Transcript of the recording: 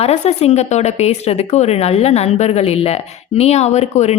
அரச சிங்கத்தோட பேசுறதுக்கு ஒரு நல்ல நண்பர்கள் இல்லை. நீ அவருக்கு ஒரு